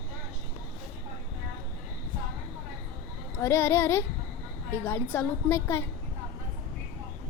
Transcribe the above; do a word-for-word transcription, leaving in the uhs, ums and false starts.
अरे अरे अरे, ही गाडी चालूत नाही काय?